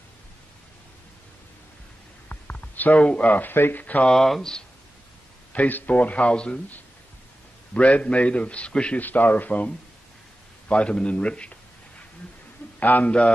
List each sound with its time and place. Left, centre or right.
2.2 s speech: left
3.8 s a man's voice: left
4.1 s speech: centre
5.5 s a man's voice: left
7.7 s a man's voice: left
9.0 s a man's voice: left
10.7 s a man's voice: centre
12.8 s a man's voice: left